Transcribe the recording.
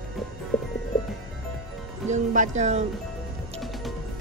យើងបាច់។